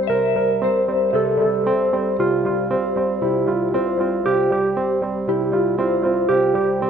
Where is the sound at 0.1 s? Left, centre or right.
Centre.